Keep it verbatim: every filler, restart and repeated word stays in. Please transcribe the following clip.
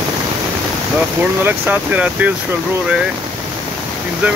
دا خوړونه لږ ساعت کې را تېز شول وروره. پنځه.